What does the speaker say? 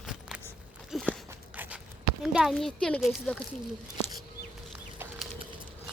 എന്റെ അനിയത്തിയാണ് ഗൈസ് ഇതൊക്കെ ചെയ്യുന്നത്.